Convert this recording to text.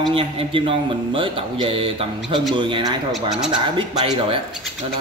Nha, em chim non mình mới tậu về tầm hơn 10 ngày nay thôi và nó đã biết bay rồi á.